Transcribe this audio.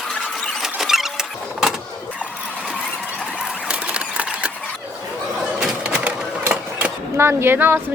난 얘 나왔으면.